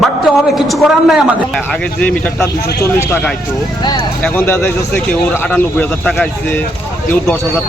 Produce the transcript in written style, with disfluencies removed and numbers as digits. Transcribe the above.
বাড়তে হবে, কিছু করার নাই আমাদের। আগে যে মিটারটা 240 টাকা আইতো, এখন দেখা যাইতেছে কেউ 98,000 টাকা আইছে, কেউ 10,000।